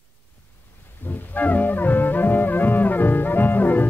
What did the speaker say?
(no speech)